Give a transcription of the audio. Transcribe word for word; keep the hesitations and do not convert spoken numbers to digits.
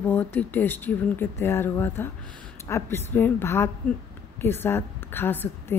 बहुत ही टेस्टी बनके तैयार हुआ था। आप इसमें भात के साथ खा सकते हैं।